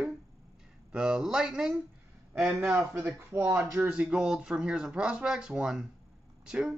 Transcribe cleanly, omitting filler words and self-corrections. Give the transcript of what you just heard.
The Lightning. And now for the quad jersey gold from Heroes and Prospects. 1, 2.